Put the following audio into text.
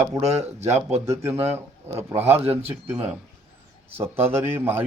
यापुढं ज्या पद्धतीनं प्रहार जनशक्तीनं सत्ताधारी.